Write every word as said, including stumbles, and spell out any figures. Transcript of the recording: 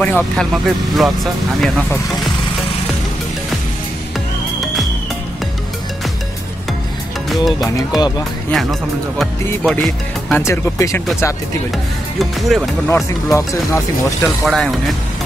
पनि अप्थाल्मोकै ब्लक छ, हामी हेर्न सक्छौँ। यो भनेको अब यहाँ हेर्न सक्नुहुन्छ कति बढी मान्छेहरूको पेसेन्टको चाप त्यति भरि। यो पुरै भनेको नर्सिङ ब्लक छ, नर्सिङ होस्टेल पढाइ हुने।